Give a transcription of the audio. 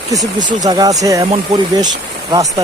কিছু কিছু জায়গা আছে এমন পরিবেশ, রাস্তা।